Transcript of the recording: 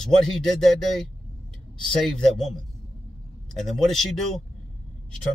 What he did that day saved that woman. And then what did she do? She turned